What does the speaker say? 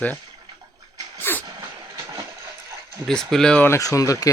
ডিসপ্লেও অনেক সুন্দর।